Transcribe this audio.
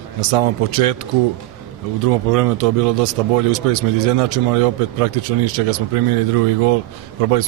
Na samom početku, u drugom poluvremenu to je bilo dosta bolje, uspeli smo da izjednačimo, ali opet praktično ni iz čega smo primili drugi gol. Probali smo.